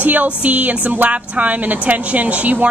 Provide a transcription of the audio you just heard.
TLC and some lap time and attention, she